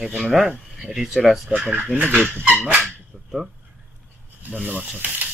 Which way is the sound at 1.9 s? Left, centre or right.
Right.